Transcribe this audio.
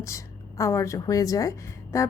Hour হয়ে যায়। তারপর।